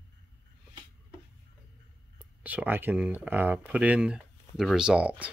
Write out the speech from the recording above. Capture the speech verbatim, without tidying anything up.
So I can uh, put in the result.